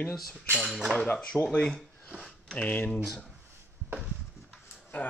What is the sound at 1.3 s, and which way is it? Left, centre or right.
Speech, left.